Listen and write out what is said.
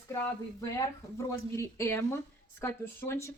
Яскравий верх в розмірі М з капюшончиком.